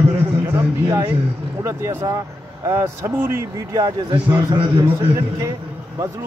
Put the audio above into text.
جنم ڏينهن آهي، ان تي اسان سموري ميڊيا جي ذريعي سموري سنڌين کي مظلوم.